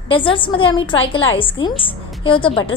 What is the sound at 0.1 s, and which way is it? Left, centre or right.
A woman's voice, centre.